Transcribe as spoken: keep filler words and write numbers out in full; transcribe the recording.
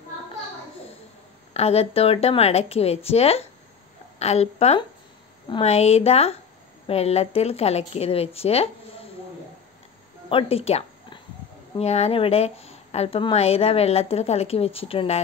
അകത്തോട്ട് മടക്കി വെച്ച് അല്പം മൈദ വെള്ളത്തിൽ കലക്കിയത് വെച്ച് ഒട്ടിക്കാം. ഞാനിവിടെ അല്പം മൈദ വെള്ളത്തിൽ കലക്കി വെച്ചിട്ടുണ്ടായിരുന്നു.